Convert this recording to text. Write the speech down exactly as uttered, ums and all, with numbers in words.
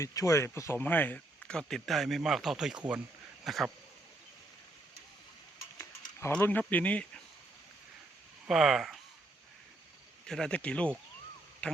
ช่วยผสมให้ก็ติดได้ไม่มากเท่าที่ควรนะครับ รอลุ้นครับปีนี้ ว่า จะได้สักกี่ลูก